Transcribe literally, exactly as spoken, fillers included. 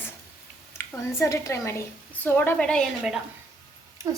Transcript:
ಒಂದು ಸರಿ ಟ್ರೈ ಮಾಡಿ. ಸೋಡಾ ಬೇಡ, ಏನು ಬೇಡ.